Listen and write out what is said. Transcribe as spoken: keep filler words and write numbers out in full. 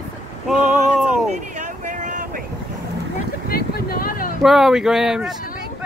Oh! Video, where are we? We're at the Big Banana. Where are we, Grams? We're at the Big